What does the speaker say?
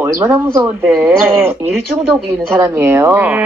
얼마나 무서운데. 네. 일중독인 사람이에요.